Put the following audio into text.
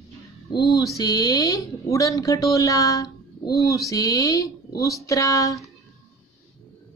ऊ से उड़न खटोला, ऊ से उस्तरा।